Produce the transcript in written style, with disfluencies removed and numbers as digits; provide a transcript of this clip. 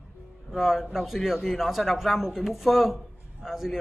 Rồi đọc dữ liệu thì nó sẽ đọc ra một cái buffer dữ liệu.